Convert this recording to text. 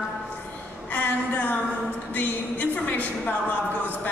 And the information about love goes back.